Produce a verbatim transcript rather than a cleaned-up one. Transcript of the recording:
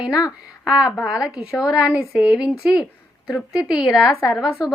ఆ బాలకిశోరాన్ని సేవించి తృప్తి తీరా సర్వశుభ.